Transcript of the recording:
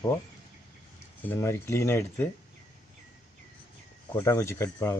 இப்போது இந்த மாதிரி க்ளீனாக எடுத்து கொட்டாங்குச்சி கட் பண்ண.